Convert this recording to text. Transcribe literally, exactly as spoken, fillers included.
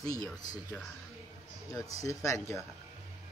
自己有吃就好，有吃饭就好。